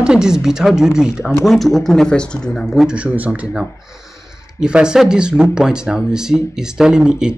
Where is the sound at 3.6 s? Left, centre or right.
Centre.